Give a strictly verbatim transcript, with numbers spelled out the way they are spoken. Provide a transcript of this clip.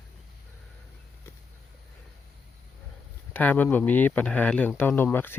ถ้ามันบ่มีปัญหาเรื่องเต้านมอักเส